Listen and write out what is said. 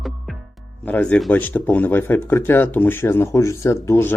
Наразі, як бачите, повне Wi-Fi покриття, тому що я знаходжуся дуже